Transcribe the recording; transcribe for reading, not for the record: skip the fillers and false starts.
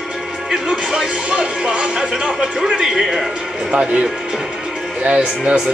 It looks like SpongeBob has an opportunity here. But you, there's no.